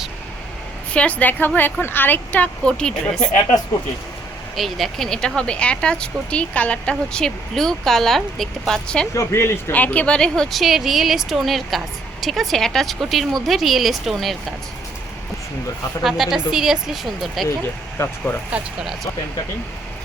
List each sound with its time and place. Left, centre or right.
0.9 s a woman's voice: centre
4.5 s speech: centre
9.1 s speech: left
9.7 s speech: centre
16.0 s speech: centre
17.9 s speech: left
18.5 s speech: centre